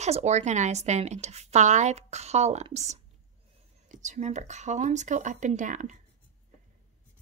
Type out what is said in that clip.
Has organized them into 5 columns. So remember, columns go up and down.